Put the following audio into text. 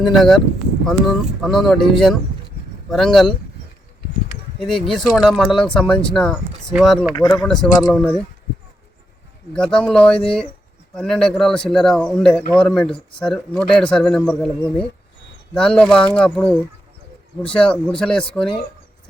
Nagar 19వ division, Warangal. ఇది గీసుగొండ మండలంకి సంబంధించిన శివార్లో, గొర్రెకొండ శివార్లో ఉన్నది. గతంలో ఇది 12 ఎకరాల చిల్లర ఉండే government 107 survey number గల భూమి. దానిలో భాగంగా అప్పుడు గుడిసెలు వేసుకొని.